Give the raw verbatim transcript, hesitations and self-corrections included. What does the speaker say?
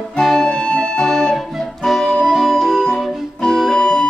(no speech)